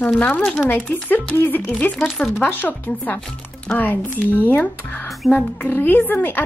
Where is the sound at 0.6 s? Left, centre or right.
Left.